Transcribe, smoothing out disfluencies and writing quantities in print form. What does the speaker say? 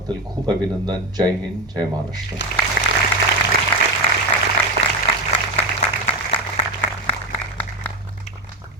खूप अभिनंदन. जय हिंद, जय महाराष्ट्र.